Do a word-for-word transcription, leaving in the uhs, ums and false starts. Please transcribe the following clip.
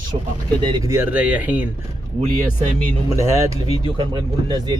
الشقق كذلك ديال الرياحين والياسمين. ومن هذا الفيديو كنبغي نقول للناس ديال.